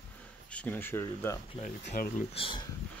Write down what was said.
Just gonna show you that plate, how it looks.